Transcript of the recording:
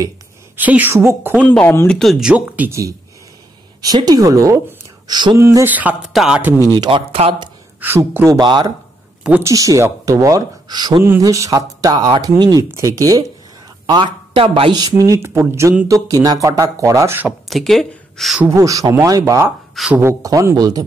সেই শুভক্ষণ বা অমৃত যোগটি কি? সেটি হলো সন্ধে 7টা 8 মিনিট, অর্থাৎ শুক্রবার 25শে অক্টোবর সন্ধে 7টা 8 মিনিট থেকে 8টা 22 মিনিট পর্যন্ত কেনাকাটা করার সবথেকে শুভ সময় বা শুভক্ষণ বলতে।